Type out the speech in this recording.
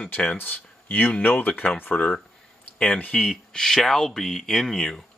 Tense, you know the Comforter, and he shall be in you.